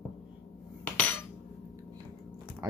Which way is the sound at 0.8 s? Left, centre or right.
Centre.